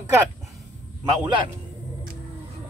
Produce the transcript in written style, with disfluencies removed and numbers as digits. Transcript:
Kat maulan.